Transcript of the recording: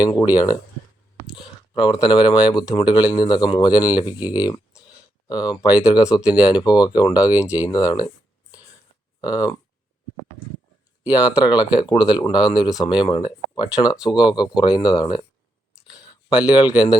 കൂടിയാണ്. പ്രവർത്തനപരമായ ബുദ്ധിമുട്ടുകളിൽ നിന്നൊക്കെ മോചനം ലഭിക്കുകയും പൈതൃക സ്വത്തിന്റെ അനുഭവമൊക്കെ ഉണ്ടാകുകയും ചെയ്യുന്നതാണ്. യാത്രകളൊക്കെ കൂടുതൽ ഉണ്ടാകുന്ന ഒരു സമയമാണ്. ഭക്ഷണ സുഖമൊക്കെ കുറയുന്നതാണ്. പല്ലുകൾക്ക് എന്തെങ്കിലും.